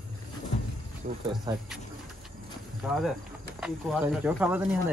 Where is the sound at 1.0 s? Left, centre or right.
Right.